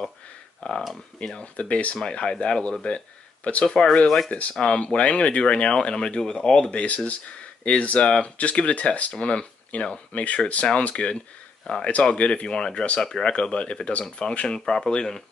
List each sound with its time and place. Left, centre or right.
0.6 s speech: left
2.0 s speech: left
4.3 s speech: left; by 6.7 s centre
6.7 s speech: left
9.1 s speech: left
13.0 s speech: centre
13.3 s speech: left
14.6 s speech: centre